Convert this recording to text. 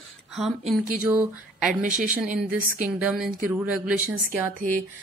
हम इनकी जो administration in this kingdom, इनके रूल रेगुलेशंस क्या थे।